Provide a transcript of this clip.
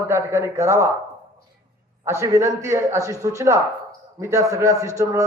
त्या ठिकाणी करावा, अशी विनंती आहे, अशी सूचना मी त्या सगळ्या सिस्टमला.